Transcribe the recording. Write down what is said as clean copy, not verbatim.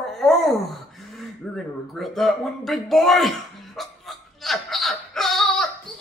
Oh, you're gonna regret that one, big boy.